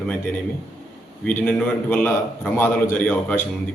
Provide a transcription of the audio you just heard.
అయితేనేమి, వీటినటువంటి వల్ల ప్రమాదాలు జరిగే అవకాశం ఉంది.